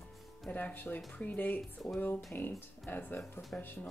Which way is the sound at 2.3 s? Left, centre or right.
Left.